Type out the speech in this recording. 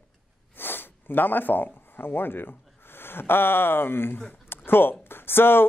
Not my fault. I warned you. Cool. So.